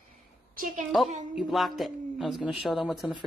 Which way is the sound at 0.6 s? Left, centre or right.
Right.